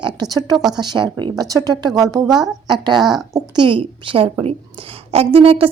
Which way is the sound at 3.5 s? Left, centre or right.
Centre.